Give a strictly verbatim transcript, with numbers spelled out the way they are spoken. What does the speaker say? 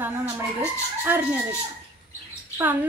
നമ്മളിത് അറിഞ്ഞത്. അപ്പം അന്ന്.